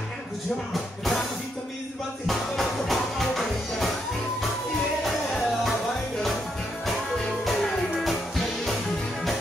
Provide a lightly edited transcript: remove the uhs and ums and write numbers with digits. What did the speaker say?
Yeah, baby.